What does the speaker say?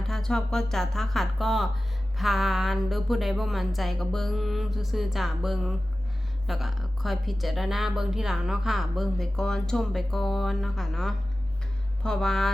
ถ้าชอบก็จัดถ้าขัดก็ผ่านหรือผู้ใดบ่มั่นใจก็เบิ่งซื่อๆจ้าเบิ่ง แล้วก็ค่อยพิจารณาเบิ่งทีหลังเนาะค่ะ เบิ่งไปก่อนชมไปก่อนเนาะค่ะเนาะ เพราะว่า